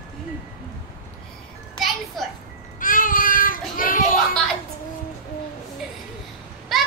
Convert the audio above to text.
Dinosaur. What?